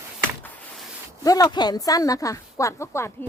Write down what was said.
ด้วยเราแขนสั้นนะคะ กวาดก็กวาดที